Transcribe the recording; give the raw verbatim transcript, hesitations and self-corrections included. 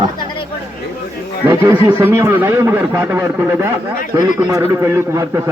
దయచేసి ఈ సమయంలో నయోమి గారు పాట పాడుతుండగా పెళ్లి కుమారుడు, పెళ్లి కుమార్తె.